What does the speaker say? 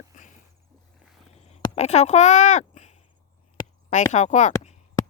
ไปเข้าคอก ไปเข้าคอก